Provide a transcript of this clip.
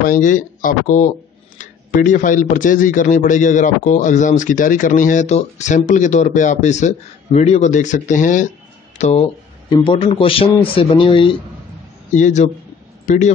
पाएंगे। आपको PDF file purchase ही करनी पड़ेगी अगर आपको एग्ज़ाम्स की तैयारी करनी है। तो सैंपल के तौर पे आप इस वीडियो को देख सकते हैं। तो इम्पोर्टेंट क्वेश्चन से बनी हुई ये जो PDF।